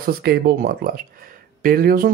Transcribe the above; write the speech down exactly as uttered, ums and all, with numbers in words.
Qeyb olmadılar. Berliozun.